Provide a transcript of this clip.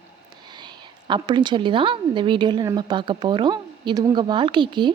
அப்படின்னு சொல்லி தான் இந்த வீடியோவில் நம்ம பார்க்க போகிறோம். இது உங்கள் வாழ்க்கைக்கு.